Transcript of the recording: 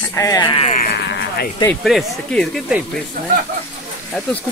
É, aí tem preço aqui? Aqui tem preço, né? É dos.